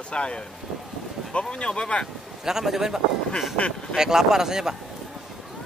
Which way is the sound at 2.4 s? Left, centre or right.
Centre.